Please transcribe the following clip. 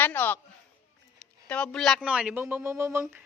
นออก แต่ว่าบุญรักน้อยนี่เบิ่งเบิ่งเบิ่งเบิ่งเบิ่ง